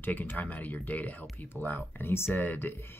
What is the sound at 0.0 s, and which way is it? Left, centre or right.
Speech, left.